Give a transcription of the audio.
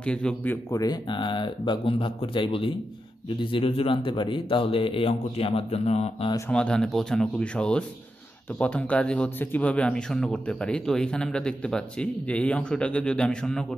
যোগ বিয়োগ করে বা গুণ ভাগ করে যাই বলি, যদি 0 0 আনতে পারি তাহলে এই অঙ্কটি আমার জন্য সমাধানে পৌঁছানো খুবই সহজ। তো প্রথম কাজই হচ্ছে কিভাবে আমি শূন্য করতে পারি। তো এখানে আমরা দেখতে পাচ্ছি যে এই অংশটাকে যদি আমি শূন্য করতে